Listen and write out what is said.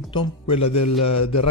Quella del